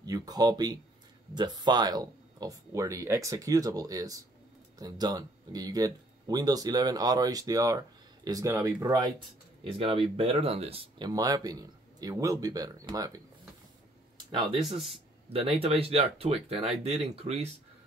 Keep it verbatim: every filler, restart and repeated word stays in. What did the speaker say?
You copy the file of where the executable is, and done. Okay, you get Windows eleven Auto H D R. It's gonna be bright. It's gonna be better than this, in my opinion. It will be better, in my opinion. Now, this is the native H D R tweaked, and I did increase